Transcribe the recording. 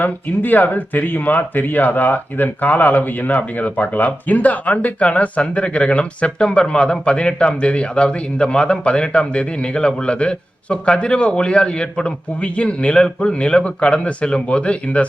இந்தியாவில் தெரியுமா தெரியாதா, இதன் கால அளவு என்ன அப்படிங்கறத பார்க்கலாம். இந்த ஆண்டுக்கான சந்திர கிரகணம் செப்டம்பர் மாதம் 18ஆம் தேதி, அதாவது இந்த மாதம் 18ஆம் தேதி நிகழ உள்ளது. ஸோ கதிரவ ஒளியால் ஏற்படும் புவியின் நிழலுக்குள் நிலவு கடந்து செல்லும் போது இந்த